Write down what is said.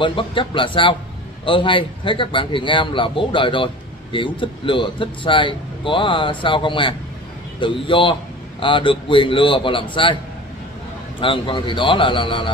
Bên bất chấp là sao? Ơ hay, thấy các bạn Thiền Am là bố đời rồi, kiểu thích lừa thích sai có sao không à? Tự do được quyền lừa và làm sai. Vâng, thì đó là.